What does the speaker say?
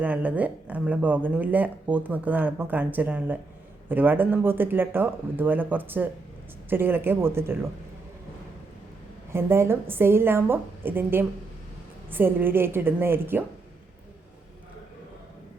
ഉള്ളത്. നമ്മളെ ബോഗൺവില്ല പൂത്ത് നിൽക്കുന്നതാണ് ഇപ്പം കാണിച്ചു തരാനുള്ളത്. ഒരുപാടൊന്നും പൂത്തിട്ടില്ല കേട്ടോ, ഇതുപോലെ കുറച്ച് ചെടികളൊക്കെ പൂത്തിട്ടുള്ളൂ. എന്തായാലും സെയിലാകുമ്പോൾ ഇതിന്റെയും സെയിൽ വീഡിയോ ആയിട്ട് ഇടുന്നതായിരിക്കും.